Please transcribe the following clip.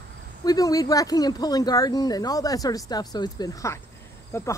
We've been weed whacking and pulling garden and all that sort of stuff, so it's been hot. But